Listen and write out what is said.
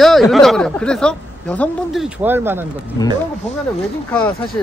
이런다고 그래요. 그래서 여성분들이 좋아할 만한 것들. 이런 거 보면은 웨딩카 사실.